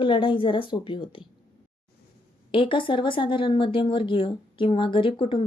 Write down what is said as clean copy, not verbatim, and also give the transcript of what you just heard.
लढाई जरा सोपी होते. एका सर्वसाधारण मध्यमवर्गीय किंवा गरीब कुटुंबात.